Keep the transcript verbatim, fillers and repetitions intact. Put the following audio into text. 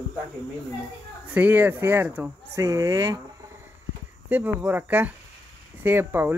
Porcentaje mínimo. Sí, es cierto. Sí. Sí, pues por acá. Sí, Paulina.